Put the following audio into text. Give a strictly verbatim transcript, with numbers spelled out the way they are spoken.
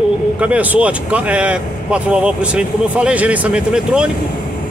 O, o cabeçote é quatro válvulas por cilindro, como eu falei, gerenciamento eletrônico.